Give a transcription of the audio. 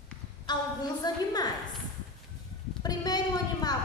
Alguns animais. Primeiro animal.